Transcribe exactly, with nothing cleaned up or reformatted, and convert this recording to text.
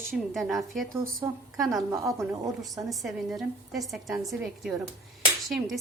Şimdiden afiyet olsun. Kanalıma abone olursanız sevinirim. Desteklerinizi bekliyorum. Şimdi.